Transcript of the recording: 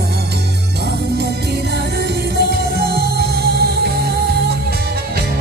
마음 먹기 나름이더라.